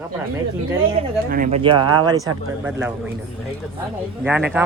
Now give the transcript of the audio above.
કપડાં મેચિંગ કરીએ અને પછી આ વાળી શર્ટ બદલાવો મહિનો જાને કામ.